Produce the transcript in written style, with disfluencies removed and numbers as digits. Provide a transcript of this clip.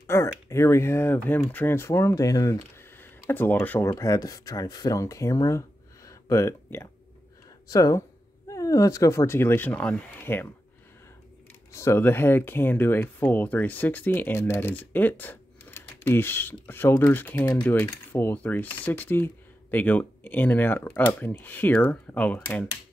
Alright, here we have him transformed, and that's a lot of shoulder pad to try and fit on camera, but yeah. So, let's go for articulation on him. So the head can do a full 360, and that is it. The shoulders can do a full 360. They go in and out up in here. Oh, and